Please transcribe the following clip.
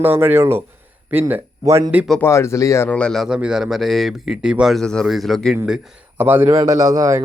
കൊണ്ടുപോകാൻ കഴിയുള്ളൂ. പിന്നെ വണ്ടി ഇപ്പോൾ പാഴ്സൽ ചെയ്യാനുള്ള എല്ലാ സംവിധാനം മറ്റേ ABT parcel സർവീസിലൊക്കെ ഉണ്ട്. അപ്പോൾ അതിന് വേണ്ട എല്ലാ സഹായങ്ങളും.